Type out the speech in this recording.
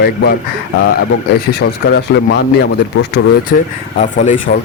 কয়েকবার এবং সেই সংস্কারের আসলে মান নিয়ে আমাদের প্রশ্ন রয়েছে। ফলে এই